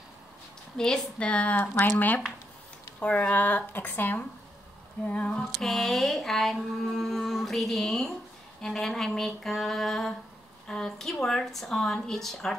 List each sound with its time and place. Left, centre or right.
0.7 s speech: centre
5.6 s speech: centre